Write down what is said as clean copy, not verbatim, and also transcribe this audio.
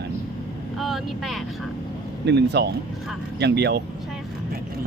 เออมี8ค่ะ 112 ค่ะ อย่างเดียว ใช่ค่ะ